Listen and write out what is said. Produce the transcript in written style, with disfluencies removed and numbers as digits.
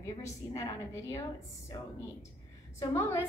Have you ever seen that on a video? It's so neat. So Moelis